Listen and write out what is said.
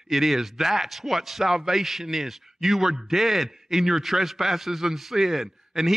it is. That's what salvation is. You were dead in your trespasses and sin, and He